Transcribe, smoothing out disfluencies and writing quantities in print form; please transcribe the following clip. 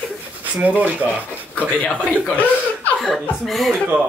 いつも通りか。これやばい、これ。いつも通りか。